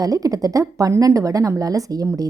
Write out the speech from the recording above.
கிட்டத்தட்ட 12 வடை நம்மளால் செய்ய முடியுது.